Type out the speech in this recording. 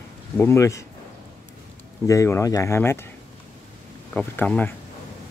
40. Dây của nó dài 2 mét. Có phích cắm này.